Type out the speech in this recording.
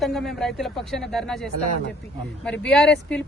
మేము రైతుల పక్షాన ధర్నా చేస్తామని చెప్పి మరి బీఆర్ఎస్ పిలుపు.